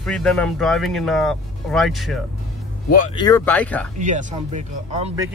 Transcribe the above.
Free, then I'm driving in a ride share. What? You're a baker? Yes, I'm baker. I'm baking.